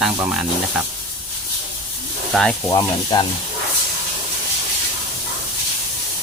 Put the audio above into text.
ตั้งประมาณนี้นะครับ ซ้ายขวาเหมือนกัน